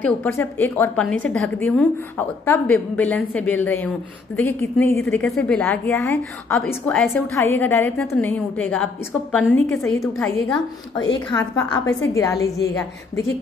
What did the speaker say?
के ऊपर से एक और पन्नी से ढक दी हूँ और तब बेलन से बेल रही हूँ। तो देखिए कितने इजी तरीके से बेला गया है। अब इसको ऐसे उठाइएगा डायरेक्ट ना तो नहीं उठेगा, आप इसको पन्नी के सहित उठाइएगा और एक हाथ पर आप ऐसे गिरा लीजिएगा। देखिए।